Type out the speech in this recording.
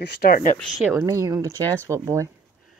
You're starting up shit with me, you're gonna get your ass whooped, boy.